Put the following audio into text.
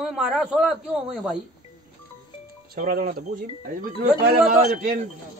हमारा 16 क्यों हुए भाई? स्वराज वाला तो बूझ। अरे पहले मारा जो ट्रेन।